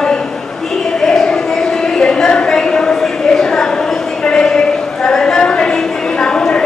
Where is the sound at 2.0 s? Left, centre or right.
Centre.